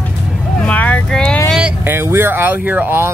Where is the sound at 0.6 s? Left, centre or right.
Centre.